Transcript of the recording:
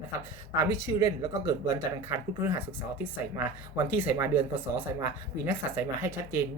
นะครับตามด้วยชื่อเล่นแล้วก็เกิดวันจันทร์อังคารพุธพฤหัสศุกร์เสาร์อาทิตย์ใส่มาวันที่ใส่มาเดือนพศใส่มาปีนักษัตรใส่มาให้ชัดเจน